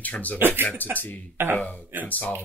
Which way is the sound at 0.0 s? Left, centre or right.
Left.